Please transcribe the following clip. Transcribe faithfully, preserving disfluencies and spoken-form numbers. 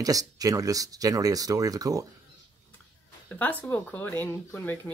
Just generally, just generally a story of the court. The basketball court in Poondamoo Community.